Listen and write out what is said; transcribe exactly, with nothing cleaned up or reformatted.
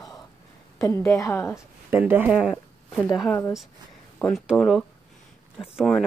Pendejadas, pendeja, pendejadas. Con todo, Thorne.